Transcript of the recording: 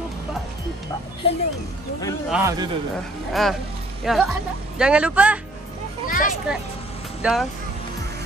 Ah, tu. Ah, ya. Jangan lupa subscribe dan.